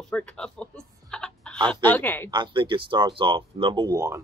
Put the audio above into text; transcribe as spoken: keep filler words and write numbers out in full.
For couples. I think Okay. I think it starts off, number one,